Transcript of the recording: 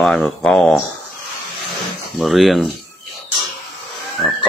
មកកមករៀង។